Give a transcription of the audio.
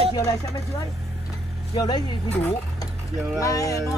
Chiều này sẽ mét rưỡi. Chiều đấy thì đủ. Chiều này.